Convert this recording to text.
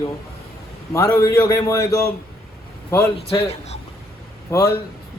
મારો વિડીયો ગમ્યો હોય તો ફલ છે ફલ.